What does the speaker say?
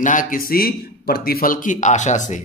बिना किसी प्रतिफल की आशा से।